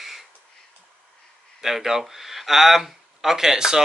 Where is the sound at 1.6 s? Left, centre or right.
Centre.